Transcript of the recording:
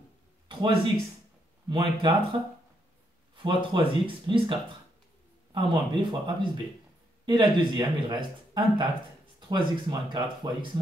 3x moins 4 fois 3x plus 4. A moins B fois A plus B. Et la deuxième, il reste intacte, 3x moins 4 fois x.